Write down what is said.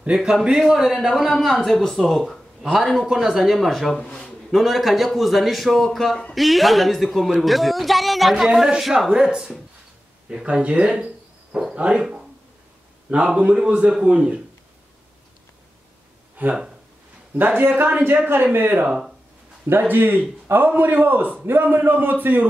Reka mbihorere, ndabona mwanze gusohoka. Ahari nuko nazanye majago. None reka njye kuzana ishoka kandi abizi ko muri buze. Ngende sha, uretse. Reka ngende, ariko ntabwo muri buze kunyira. Ndagiye kandi ngiye Karemera. Ndagiye aho muri hose, niba muri no munsi y'urugo.